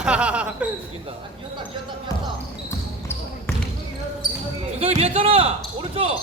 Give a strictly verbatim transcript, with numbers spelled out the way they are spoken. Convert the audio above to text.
죽인다. 준성이 비었잖아. 오른쪽.